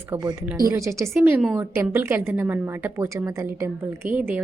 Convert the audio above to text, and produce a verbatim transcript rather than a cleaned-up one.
చేసుకోబోతున్నాను. ఈ రోజు వచ్చేసి మేము టెంపుల్కి వెళ్తున్నాం అనమాట, పోచమ్మ తల్లి టెంపుల్కి. దేవ.